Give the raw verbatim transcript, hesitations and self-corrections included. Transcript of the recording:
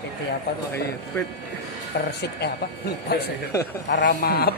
P T apa tuh? Oh, iya. Persik eh apa? Lupa saya. Parama.